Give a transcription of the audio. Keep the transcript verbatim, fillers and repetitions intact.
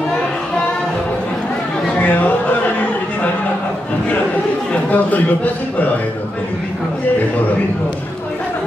죄송해요. 할아버지 괜히 난리 났다. 그래서 이걸 뺐을 거야, 얘는. 내 거라고.